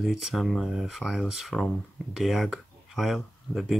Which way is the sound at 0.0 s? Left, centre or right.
Centre.